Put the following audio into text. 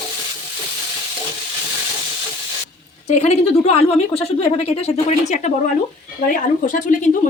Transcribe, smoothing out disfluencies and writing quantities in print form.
তো এখানে কিন্তু দুটো আলু আমি খোসা শুধু এভাবে কেটে সেদ্ধ করে নিয়েছি, একটা বড় আলু। এবার এই আলুর খোসা ছুলে কিন্তু।